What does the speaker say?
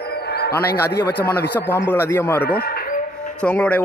ஆனால் இங்கே அதிகபட்சமான விஷ பாம்புகள் அதிகமாக இருக்கும். ஸோ உங்களுடைய